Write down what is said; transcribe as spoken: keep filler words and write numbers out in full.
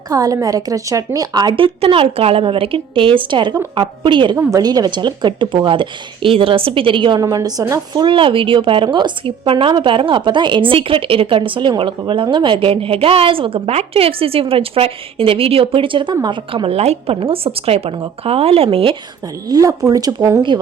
காலம் அரைக்கிற சட்னி அடுத்த நாள் காலமை வரைக்கும் டேஸ்ட்டாக இருக்கும், அப்படியே இருக்கும், வெளியில் வச்சாலும் கெட்டு போகாது. இது ரெசிபி தெரியணும்னு சொன்னால் ஃபுல்லாக வீடியோ பாருங்க, ஸ்கிப் பண்ணாமல் பாருங்க. அப்போ தான் என்ன சீக்ரெட் இருக்குன்னு சொல்லி உங்களுக்கு விளங்கும். Again, hey guys, welcome back to F C C French fry. இந்த வீடியோ பிடிச்சிருந்தா மறக்காமல் லைக் பண்ணுங்கள், சப்ஸ்கிரைப் பண்ணுங்கள். காலமையே நல்லா புளிச்சு பொங்கி.